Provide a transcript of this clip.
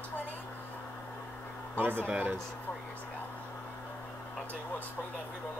Whatever that is. 4 years ago. I'll tell you what, spring down here don't.